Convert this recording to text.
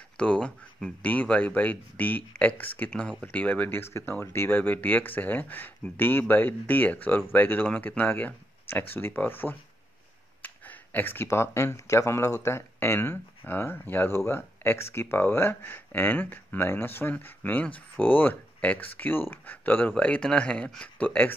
तो dy by dx कितना होगा, dy by dx कितना होगा, dy by dx है d by dx, और y की जगह में कितना आ गया, x to the power 4, x की पावर n, क्या फॉर्मूला होता है n, हाँ याद होगा, x की power n minus 1 means 4x cube। तो अगर y इतना है तो x।